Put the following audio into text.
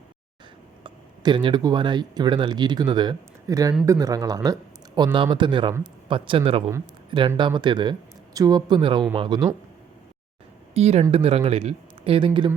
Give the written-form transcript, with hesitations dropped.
തിരഞ്ഞെടുക്കുവാനായി ഇവിടെ നൽകിയിരിക്കുന്നത് രണ്ട് നിറങ്ങളാണ്. ഒന്നാമത്തെ നിറം പച്ച നിറവും രണ്ടാമത്തേത് ചുവപ്പ് നിറവുമാകുന്നു. ഈ രണ്ട് നിറങ്ങളിൽ ഏതെങ്കിലും